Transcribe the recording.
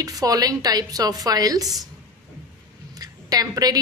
Following types of files: temporary.